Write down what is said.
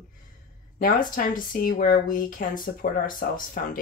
Now it's time to see where we can support ourselves.